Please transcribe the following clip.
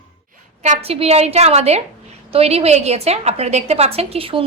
কাচ্চি বিরিয়ানিটা আমাদের তৈরি হয়ে গিয়েছে, আপনারা দেখতে পাচ্ছেন কি সুন্দর।